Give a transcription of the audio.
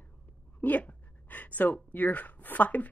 Yeah. So you're 5.